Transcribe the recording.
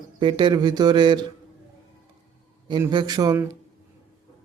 পেটের ভিতরের ইনফেকশন।